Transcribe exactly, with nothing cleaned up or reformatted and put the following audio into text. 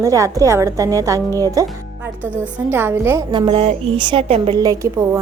രാത്രി അവിടെ തന്നെ തങ്ങിയത്. അടുത്ത ദിവസം രാവിലെ നമ്മൾ ഈശ ടെമ്പിളിലേക്ക് പോവുകയാണ്.